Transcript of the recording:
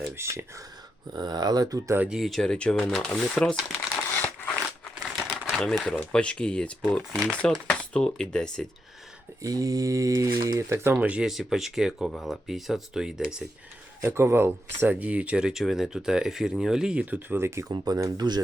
Дешевші. Але тут діюча речовина амітраз. Амітраз. Пачки є по 50, 100 і 10. І так само ж є і пачки Ековела 50, 100 і 10. Ековел, все діючі речовини, тут ефірні олії, тут великий компонент, дуже.